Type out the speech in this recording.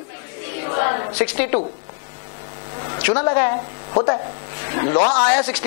62। चुना लगा है, होता है। लॉ आया 60।